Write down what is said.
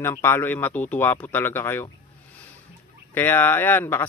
Ng palo ay matutuwa po talaga kayo. Kaya ayan, baka